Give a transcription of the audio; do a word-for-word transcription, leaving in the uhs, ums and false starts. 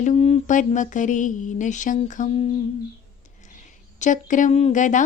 पद्मकरेण शङ्खं चक्रं गदा.